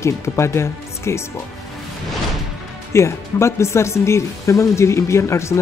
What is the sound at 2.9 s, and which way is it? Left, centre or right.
Speech, left.